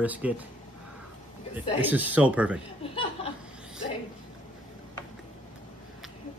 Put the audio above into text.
Brisket. This is so perfect. Sage.